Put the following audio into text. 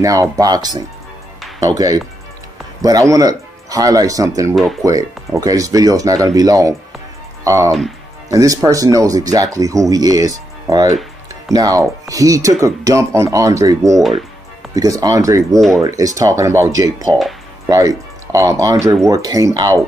Now boxing, okay? But I want to highlight something real quick, okay? This video is not going to be long. And this person knows exactly who he is, all right? Now, he took a dump on Andre Ward because Andre Ward is talking about Jake Paul, right? Andre Ward came out.